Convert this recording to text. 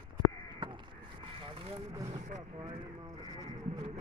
അത് കഴിഞ്ഞ് ചെന്നപ്പോൾ.